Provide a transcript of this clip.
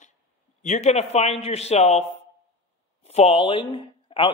You're going to find yourself falling out.